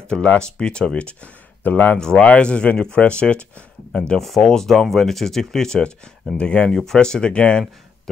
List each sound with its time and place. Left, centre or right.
0.4 s speech: centre
1.6 s speech: left
2.0 s speech: centre
4.2 s speech: centre; by 6.7 s left
6.7 s speech: centre